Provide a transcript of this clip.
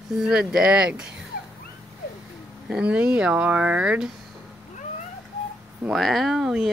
This is a deck in the yard. Wow,